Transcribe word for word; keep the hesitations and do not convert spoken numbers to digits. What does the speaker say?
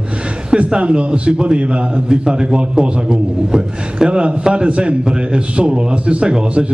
Quest'anno si poneva di fare qualcosa comunque e allora fare sempre e solo la stessa cosa ci